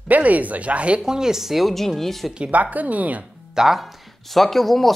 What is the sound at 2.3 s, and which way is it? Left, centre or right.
Speech, right.